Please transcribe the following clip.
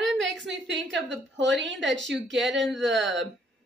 It makes me think of the pudding that you get in the